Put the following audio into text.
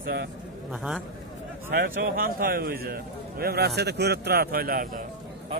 Aha. Sayircho'xon toy o'zi. U ham Rossiyada ko'rib turadi toylarni.